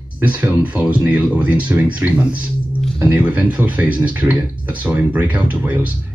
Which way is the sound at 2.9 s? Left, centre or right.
Right.